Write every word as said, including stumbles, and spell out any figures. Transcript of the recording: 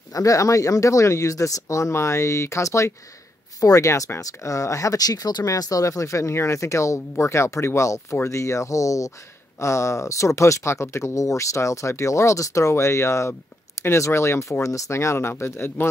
I'm, I might, I'm definitely gonna use this on my cosplay for a gas mask. Uh, I have a cheek filter mask that'll definitely fit in here, and I think it'll work out pretty well for the uh, whole uh, sort of post-apocalyptic lore style type deal. Or I'll just throw a uh, an Israeli M four in this thing. I don't know. But it, one